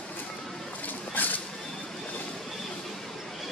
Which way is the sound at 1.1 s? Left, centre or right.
Left.